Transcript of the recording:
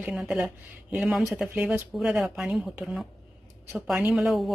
के नतला इल मांस ते फ्लेवर्स पूरा दला पानी में होतरनो। सो पानी मला।